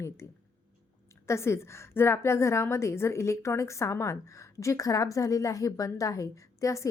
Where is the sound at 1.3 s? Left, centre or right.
Left.